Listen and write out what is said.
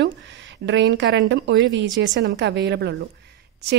Drain കറണ്ടും ഒരു VGS നമുക്ക് അവൈലബിൾ ഉള്ളൂ.